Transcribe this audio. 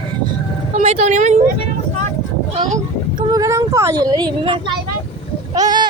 ทำไมตรงนี้มัน ก็มันก็ต้องกอดอยู่แล้วดิพี่แม่ เออ